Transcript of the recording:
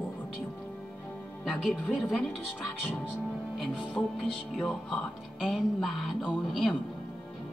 You. Now get rid of any distractions and focus your heart and mind on him.